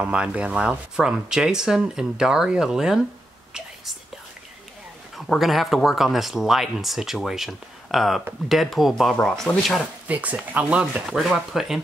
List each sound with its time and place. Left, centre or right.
0.0 s speech: centre
5.4 s speech: centre
10.0 s speech: centre